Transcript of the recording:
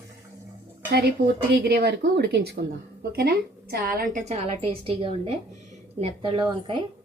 Curry పూర్తిగా ఎగిరే వరకు ఉడికించుకుందాం. ఓకేనా? చాలా అంటే చాలా టేస్టీగా ఉండే నెత్తళ్ళ వంకాయ.